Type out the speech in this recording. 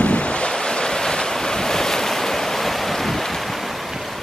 (no speech)